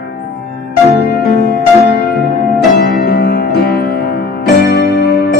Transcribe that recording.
(no speech)